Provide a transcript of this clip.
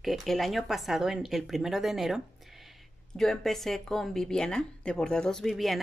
Que el año pasado, en el 1 de enero, yo empecé con Viviana, de Bordados Viviana.